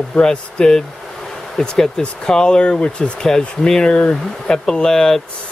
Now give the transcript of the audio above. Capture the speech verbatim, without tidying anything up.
Breasted. It's got this collar, which is cashmere, epaulets.